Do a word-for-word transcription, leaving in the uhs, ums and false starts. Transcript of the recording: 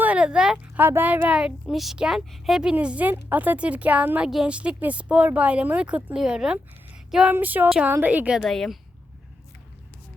Bu arada haber vermişken hepinizin Atatürk'ü anma Gençlik ve Spor Bayramı'nı kutluyorum. Görmüş ol şu anda İGA'dayım.